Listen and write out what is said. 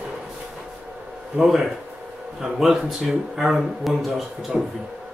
Hello there, and welcome to Aaron One Dot Photography.